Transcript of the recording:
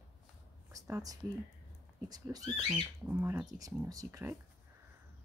Կստացվի x պլյուս y գումարած x մինուս y։